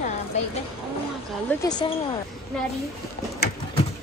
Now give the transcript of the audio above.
Baby. Oh my god, look at Santa. Natty.